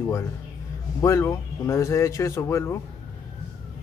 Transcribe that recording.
Igual. Vuelvo, una vez haya hecho eso, vuelvo.